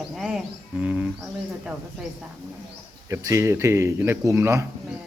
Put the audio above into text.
ไง อืม ก็เลยเขาเจ้าก็ใส่3นะ FC ที่อยู่ในกลุ่มเนาะ แม่